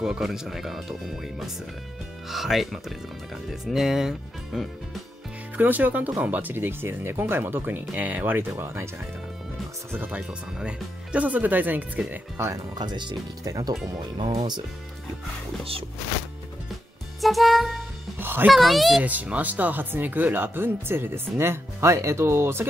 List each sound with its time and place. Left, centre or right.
0.0 s speech: centre
5.6 s speech: right
9.9 s speech: right
10.6 s speech: centre
12.5 s speech: right
13.5 s speech: right
17.2 s music: centre
18.2 s music: right
18.5 s speech: centre
19.0 s speech: right